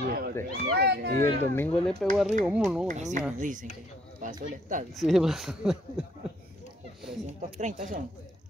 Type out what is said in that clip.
Y el domingo le pegó arriba, uno, Así nos dicen que pasó el estadio. Sí, pasó. 330 son.